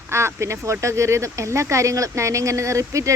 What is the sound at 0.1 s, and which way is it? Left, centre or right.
Speech, right.